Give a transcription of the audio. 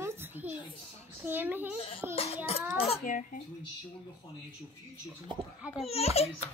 Him is here. Oh, here.